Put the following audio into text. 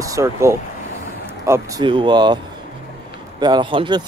Circle up to about 100th.